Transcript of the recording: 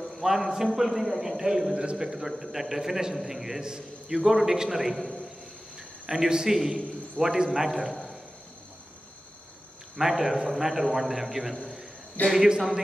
One simple thing I can tell you with respect to that definition thing is, you go to dictionary and you see what is matter. Matter, for matter what they have given. They will give something.